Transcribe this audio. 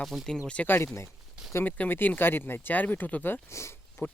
आपण 3 वर्षे काढीत नाही, कमीत कमी 3 काढीत नाही, 4 बीट होत होतं. फुट.